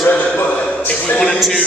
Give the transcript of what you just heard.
If we wanted to.